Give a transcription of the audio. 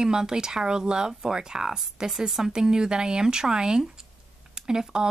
Monthly Tarot Love Forecast. This is something new that I am trying, and if all